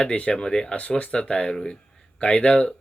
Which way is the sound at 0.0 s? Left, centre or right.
Left.